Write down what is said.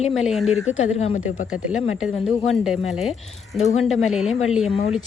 மலை அண்டி இருக்குது கதிர்காமத்துக்கு பக்கத்தில். மற்றது வந்து உகண்ட மலை. இந்த உகண்ட மலையிலையும் வள்ளியம்மா ஒளிச்சு.